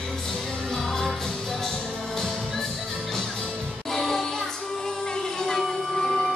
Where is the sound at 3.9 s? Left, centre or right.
Centre.